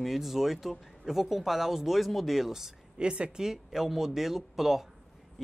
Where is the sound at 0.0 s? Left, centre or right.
Centre.